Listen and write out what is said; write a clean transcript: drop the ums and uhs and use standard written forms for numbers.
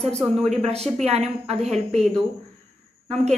ഒന്നുകൂടി ബ്രഷപ്പ് ചെയ്യാനും അത് ഹെൽപ്പ് ചെയ്തു. നമുക്ക്.